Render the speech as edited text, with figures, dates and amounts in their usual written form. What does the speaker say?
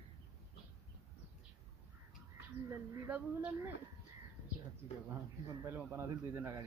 लल्ली बाबू हुलन नहीं। पहिले म बनाउँथेँ दुईजना अगाडि।